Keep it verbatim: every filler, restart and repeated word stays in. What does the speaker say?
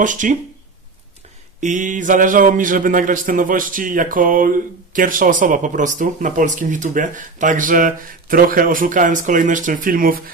Nowości i zależało mi, żeby nagrać te nowości jako pierwsza osoba po prostu na polskim YouTubie, także trochę oszukałem z kolejnością filmów.